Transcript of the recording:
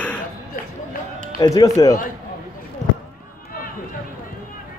네, 찍었어요.